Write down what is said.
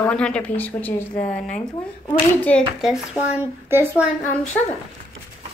100 piece, which is the ninth one. We did this one, show them.